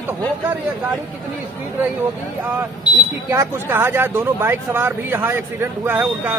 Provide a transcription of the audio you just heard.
होकर ये गाड़ी कितनी स्पीड रही होगी, इसकी क्या कुछ कहा जाए। दोनों बाइक सवार भी यहाँ एक्सीडेंट हुआ है, उनका।